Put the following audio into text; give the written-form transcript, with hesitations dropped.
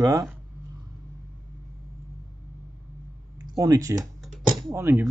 12. Onun gibi.